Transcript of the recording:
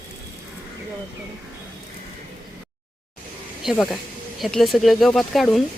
हे बघा, ह्यातलं सगळं गवत काढून.